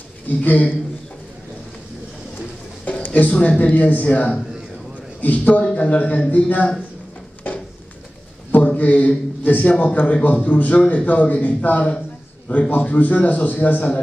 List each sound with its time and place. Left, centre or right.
0.4 s a man's voice: left
2.8 s a man's voice: left
8.6 s a man's voice: left